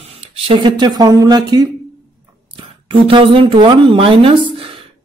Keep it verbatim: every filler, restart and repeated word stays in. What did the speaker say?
সেক্ষেত্রে ফর্মুলা কি? Two thousand one minus.